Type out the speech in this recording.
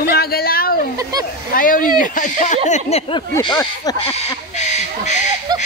Gumagalaw. Ayaw ni Jaja. Nervyosa.